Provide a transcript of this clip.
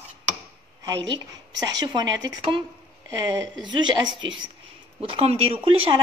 هاي ليك. بصح شوفوا أنا عطيت لكم زوج astuces، قلت لكم ديروا كلش على.